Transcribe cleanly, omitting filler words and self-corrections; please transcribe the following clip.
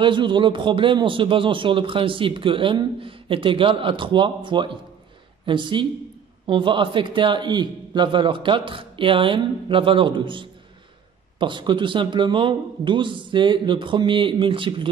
Résoudre le problème en se basant sur le principe que m est égal à 3 fois i. Ainsi, on va affecter à i la valeur 4 et à m la valeur 12. Parce que tout simplement, 12 c'est le premier multiple de